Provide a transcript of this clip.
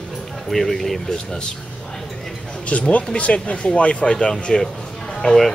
We're really in business. Which is more can be said for Wi-Fi down here. However,